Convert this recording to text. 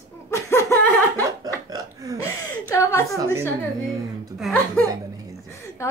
Tava passando no chão, eu vi. Muito da cultura da Indonésia.